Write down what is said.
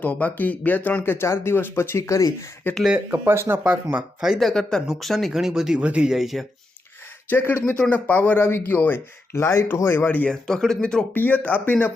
તો બાકી 2, 3 કે 4 દિવસ પછી કરી એટલે કપાસના પાકમાં ફાયદા કરતાં નુકસાની ઘણી બધી વધી જાય છે. જે ખેડૂત મિત્રોને પાવર આવી ગયો હોય, લાઇટ હોય વાડીએ, તો ખેડૂત મિત્રો પિયત આપીને.